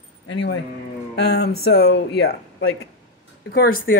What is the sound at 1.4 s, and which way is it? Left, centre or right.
Speech, left.